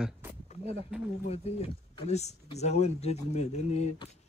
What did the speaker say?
لا حلو هو هذايا. علاش زغوان بلاد الماء؟ لاني.